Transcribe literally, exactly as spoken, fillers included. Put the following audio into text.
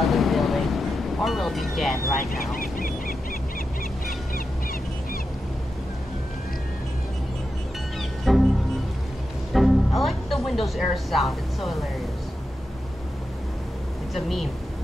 Other building, or we'll be dead right now. I like the Windows Air sound, it's so hilarious. It's a meme.